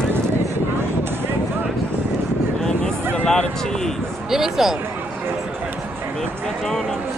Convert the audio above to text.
And this is a lot of cheese. Give me some. Maybe.